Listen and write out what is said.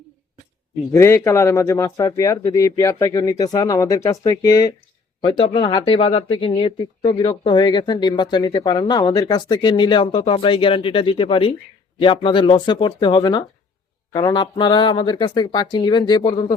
Grey কালারের মাঝে master pair. যদি এই পেয়ারটা কেউ নিতে চান আমাদের কাছ থেকে, হয়তো আপনার হাটে বাজার থেকে নিয়ে তিক্ত বিরক্ত হয়ে গেছেন, ডিম বাচ্চা নিতে পারেন না, আমাদের কাছ থেকে নিলে অন্তত আমরা এই গ্যারান্টিটা দিতে পারি যে আপনাদের লসে পড়তে হবে না। কারণ আপনারা আমাদের কাছ থেকে পাখি নেবেন, যে পর্যন্ত।